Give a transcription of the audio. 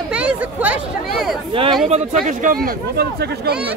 Basic question is. Yeah, what about the Turkish government? What about the Turkish government?